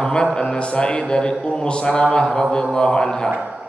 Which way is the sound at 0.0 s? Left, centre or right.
Centre.